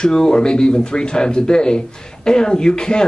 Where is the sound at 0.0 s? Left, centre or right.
Centre.